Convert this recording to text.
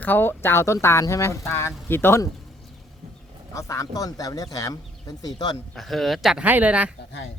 เขาจะเอาต้นตาลใช่ไหม ต้นตาล กี่ต้น เอา3ต้นแต่วันนี้แถมเป็น4ต้น เออจัดให้เลยนะ จัดให้